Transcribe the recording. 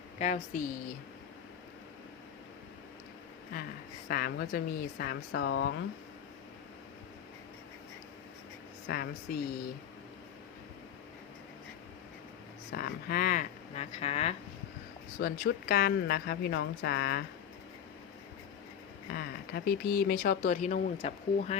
94 3ก็จะมี32 34 35นะคะ ส่วนชุดกันนะคะพี่น้องจ๋า ถ้าพี่ๆไม่ชอบตัวที่น้องวงจับคู่ให้